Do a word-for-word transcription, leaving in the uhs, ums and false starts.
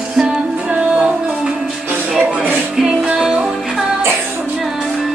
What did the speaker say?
ตามโลกแค่เจ็บแค่เหงาเท่านั้น